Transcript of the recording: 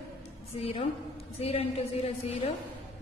0 0 into 0 0.